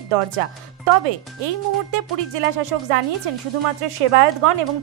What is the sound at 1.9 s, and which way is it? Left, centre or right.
Speech, right.